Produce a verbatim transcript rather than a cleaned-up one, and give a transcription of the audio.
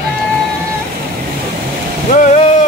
Yo, yo.